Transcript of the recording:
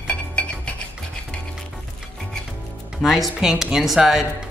Nice pink inside.